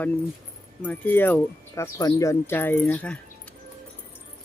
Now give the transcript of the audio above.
มาเที่ยวพักผ่อนหย่อนใจนะคะ